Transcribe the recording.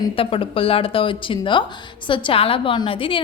ఎంత పొడి పొల్లాడుతూ వచ్చిందో. సో చాలా బాగున్నది. నేను.